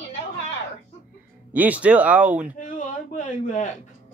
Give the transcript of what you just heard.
No higher. You still own. Who I money back?